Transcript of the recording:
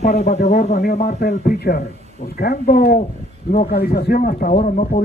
Para el bateador Daniel Marte, el pitcher, buscando localización, hasta ahora no podía.